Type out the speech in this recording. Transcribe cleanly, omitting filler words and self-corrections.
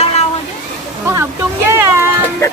Lâu rồi chứ. Con học chung với.